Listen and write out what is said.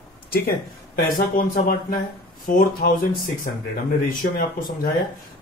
ठीक है, पैसा कौन सा बांटना है, 4600, हमने रेशियो में आपको समझाया।